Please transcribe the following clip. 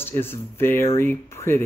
Is very pretty.